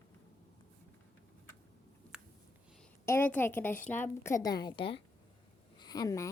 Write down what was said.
Evet arkadaşlar, bu kadardı. Hemen.